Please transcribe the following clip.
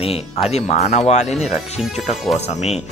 అది మానవాళిని రక్షించుట కోసమే.